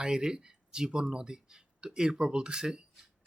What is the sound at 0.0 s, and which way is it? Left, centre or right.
Speech, centre.